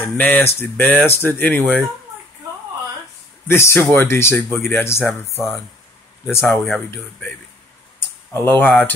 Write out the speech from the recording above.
Nasty bastard. Anyway. Oh my gosh. This your boy DJ Boogedy. I just having fun. That's how we do it, baby. Aloha to